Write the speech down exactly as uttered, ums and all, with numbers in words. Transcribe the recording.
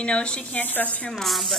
She knows she can't trust her mom, but.